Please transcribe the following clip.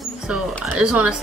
So I just want to